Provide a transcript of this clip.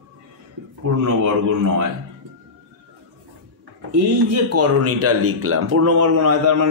পূর্ণবর্গ নয়। এই যে করণীটা লিখলাম, পূর্ণবর্গ নয়, তার মানে